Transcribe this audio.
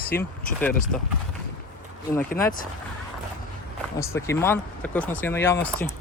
7400. І на кінець ось такий MAN також у нас є в наявності.